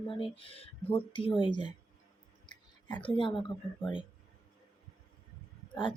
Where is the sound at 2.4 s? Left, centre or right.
Centre.